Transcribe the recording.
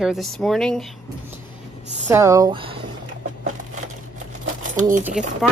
Here this morning, so I need to get the barn.